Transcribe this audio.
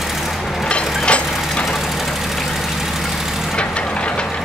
(no speech)